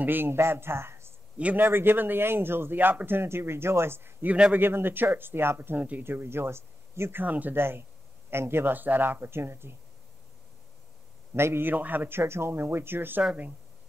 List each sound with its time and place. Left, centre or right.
0.0 s a man's voice: right
1.6 s speech: right
3.1 s speech: right
5.8 s a man's voice: right
6.0 s speech: right
7.2 s a man's voice: right
7.5 s a man's voice: right
8.7 s speech: right
11.3 s speech: right
11.7 s a man's voice: right
12.2 s speech: right